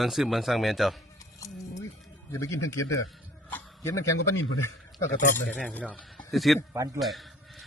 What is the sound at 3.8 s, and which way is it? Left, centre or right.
Speech, left.